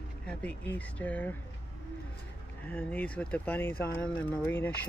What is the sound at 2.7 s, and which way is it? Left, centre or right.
Speech, centre.